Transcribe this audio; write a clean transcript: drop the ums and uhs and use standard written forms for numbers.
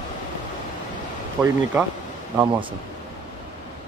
보입니까? 남호성.